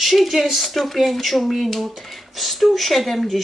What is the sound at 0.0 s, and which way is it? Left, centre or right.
Speech, centre.